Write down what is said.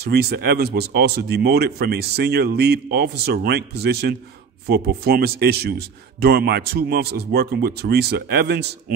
Teresa Evans was also demoted from a senior lead officer rank position for performance issues. During my 2 months of working with Teresa Evans